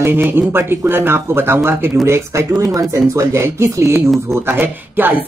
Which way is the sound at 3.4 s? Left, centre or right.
Right.